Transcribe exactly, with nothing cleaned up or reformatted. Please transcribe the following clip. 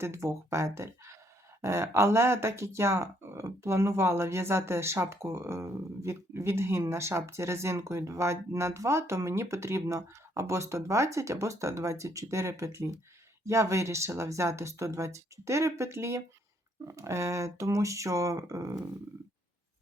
двох петель. Але так як я планувала в'язати шапку, відгин на шапці резинкою два на два, то мені потрібно або сто двадцять, або сто двадцять чотири петлі. Я вирішила взяти сто двадцять чотири петлі, тому що